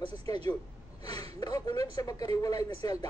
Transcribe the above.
Sa schedule. Nakakulong sa magkahiwalay na selda.